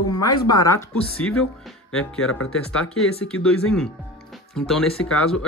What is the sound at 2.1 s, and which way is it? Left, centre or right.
Speech, left.